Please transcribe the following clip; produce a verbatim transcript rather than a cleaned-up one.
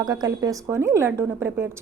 బాగా కలిపేసుకొని లడ్డూని ప్రిపేర్.